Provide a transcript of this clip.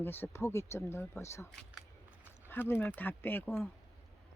그래서 폭이 좀 넓어서 화분을 다 빼고.